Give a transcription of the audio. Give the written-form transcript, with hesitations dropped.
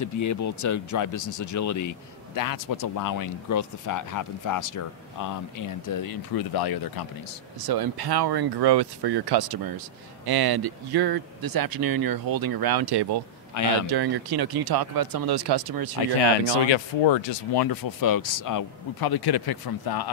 To be able to drive business agility, that's what's allowing growth to happen faster and to improve the value of their companies. So empowering growth for your customers. And this afternoon, you're holding a roundtable. I am. During your keynote. Can you talk about some of those customers who you're having on? So we got four just wonderful folks. We probably could have picked from